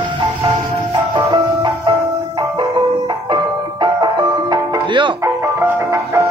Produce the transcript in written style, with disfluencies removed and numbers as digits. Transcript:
Leo.